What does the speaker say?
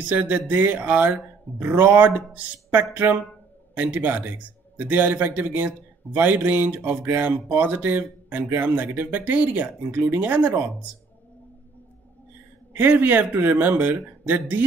Said that they are broad spectrum antibiotics, that they are effective against wide range of gram positive and gram negative bacteria, including anaerobes. Here we have to remember that these